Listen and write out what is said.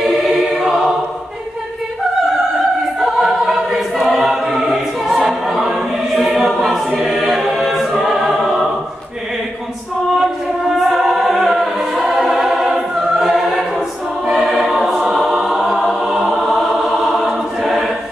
E perché vaghi sempre il mio pensiero e costante, e costante.